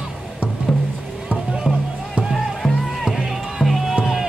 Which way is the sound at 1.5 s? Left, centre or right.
Centre.